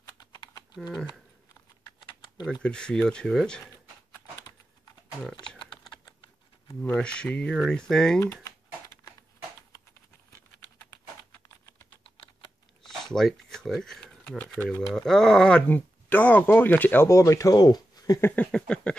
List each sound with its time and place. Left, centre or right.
2.6 s speech: centre
6.8 s speech: centre
12.8 s speech: centre
14.4 s speech: centre
14.9 s speech: centre
15.7 s speech: left
17.1 s speech: left
18.2 s speech: centre